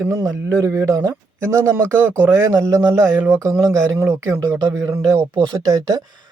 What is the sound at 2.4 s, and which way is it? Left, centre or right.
Speech, right.